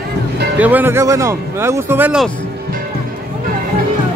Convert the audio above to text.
Qué bueno, qué bueno. Me da gusto verlos.